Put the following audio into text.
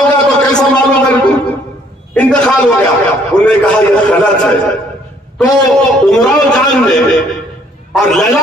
गया तो कैसा मालूम मेरे को इंतकाल हो गया। उन्होंने कहा यह गलत है। तो उमराव जान ने और लैला।